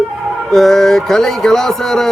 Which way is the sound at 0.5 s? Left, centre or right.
Centre.